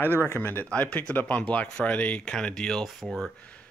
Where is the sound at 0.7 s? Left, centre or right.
Centre.